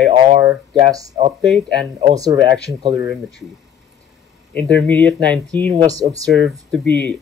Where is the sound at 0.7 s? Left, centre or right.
Right.